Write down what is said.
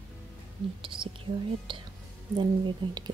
Need to secure it. Then we're going to give